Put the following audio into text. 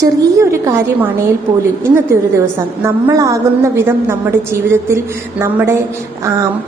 ചെറിയൊരു കാര്യമാണെങ്കിൽ പോലും ഇന്നത്തെ ഒരു ദിവസം നമ്മളാകുന്ന വിധം നമ്മുടെ ജീവിതത്തിൽ നമ്മുടെ